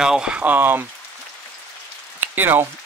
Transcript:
Now, you know,